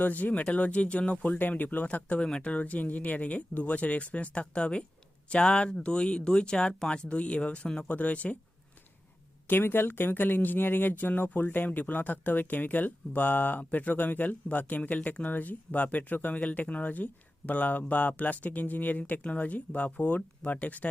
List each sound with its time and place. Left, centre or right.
0.0 s speech: left
9.5 s speech: left